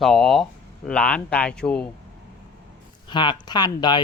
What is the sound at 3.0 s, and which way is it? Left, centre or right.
Speech, centre.